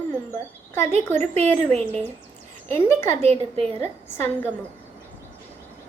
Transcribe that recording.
മുമ്പ് കഥയ്ക്കൊരു പേര് വേണ്ടേ? എന്റെ കഥയുടെ പേര് സംഗമം.